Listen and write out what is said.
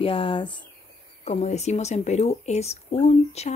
Como decimos en Perú, es un